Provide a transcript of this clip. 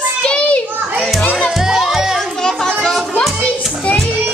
Steve! Hands off, hands off. What's Steve?